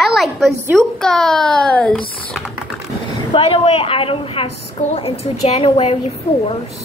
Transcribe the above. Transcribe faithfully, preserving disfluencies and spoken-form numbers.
I like bazookas. By the way, I don't have school until January fourth.